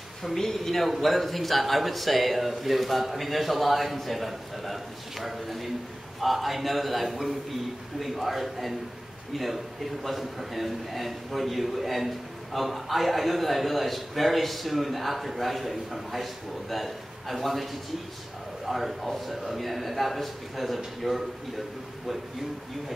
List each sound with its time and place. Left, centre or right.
0.4 s a man's voice: centre
18.7 s a man's voice: centre